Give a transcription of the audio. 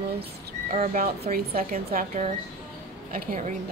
Or about 3 seconds after. I can't read.